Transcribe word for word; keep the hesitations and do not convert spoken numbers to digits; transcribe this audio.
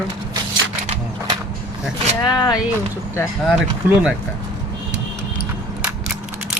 এই ওষুধটা। আরে খুলো না একটা।